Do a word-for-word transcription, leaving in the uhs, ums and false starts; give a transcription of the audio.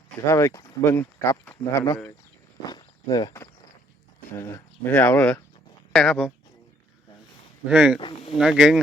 สิพาไปเบิ่งกลับนะครับเนาะ เลยเหรอ เออไม่ใช่เอาแล้วเหรอใช่ครับผม ไม่ใช่งานเก่ง。